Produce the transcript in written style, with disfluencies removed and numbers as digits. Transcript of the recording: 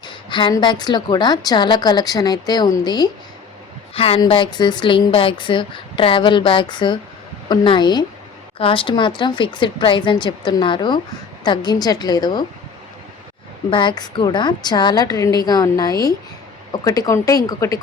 Hand బ్యాగ్స్లో కూడా చాలా collection అయితే ఉంది. Hand bags, sling bags, travel bags ఉన్నాయి. కాస్ట్ మాత్రం ఫిక్స్డ్ ప్రైస్ అని చెప్తున్నారు, తగ్గించట్లేదు. బ్యాగ్స్ కూడా చాలా ట్రెండీగా ఉన్నాయి. ఒకటి కొంటే ఇంకొకటి.